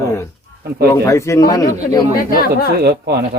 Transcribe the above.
มัน ดวงไผสิ้นมัน ยกขึ้นซื้อเอิกพ่อนะครับ